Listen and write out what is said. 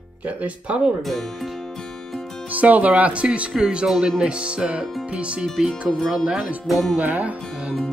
Get this panel removed. So there are two screws holding this PCB cover on there. There's one there and